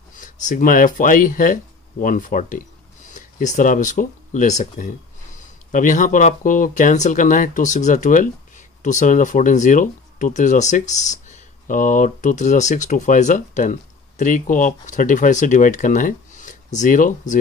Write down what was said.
Sigma FI है 140। इस तरह आप इसको ले सकते हैं। अब यहाँ पर आपको कैंसिल करना है, 2 6 12, 2 7 14 0, 2 3 6 और 2 3 6, 2 5 10। 3 को आप 35 से डिवाइड करना है, 0 0।